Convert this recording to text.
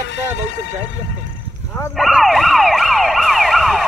बहुत जाएगी अब तो। हाँ, मैं।